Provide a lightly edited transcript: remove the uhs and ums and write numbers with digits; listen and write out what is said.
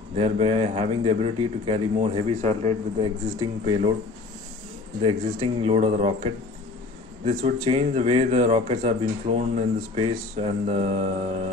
Thereby having the ability to carry more heavy satellite with the existing payload, the existing load of the rocket. This would change the way the rockets have been flown in the space and the